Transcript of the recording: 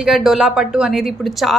డోలా పట్టు అనేది ఇప్పుడు చాలా.